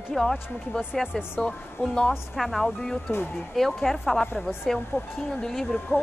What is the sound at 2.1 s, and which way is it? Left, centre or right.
Speech, centre.